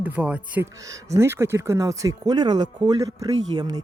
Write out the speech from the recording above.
20. Знижка тільки на оцей колір, але колір приємний.